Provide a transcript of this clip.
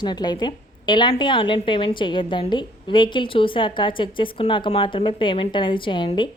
నట్లయితే ఎలాంటి online payment చేయొద్దండి. వెహికల్ చూశాక, చెక్ చేసుకున్నాక మాత్రమే పేమెంట్ అనేది చేయండి.